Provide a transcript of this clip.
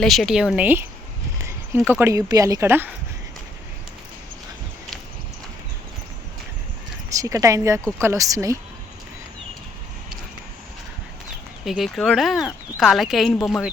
షెటియే ఉన్నాయి. ఇంకొకటి చూపియాలి ఇక్కడ. చీకటి అయింది కదా, కుక్కలు వస్తున్నాయి. ఇక ఇక్కడ కూడా కాలకేయుని బొమ్మ.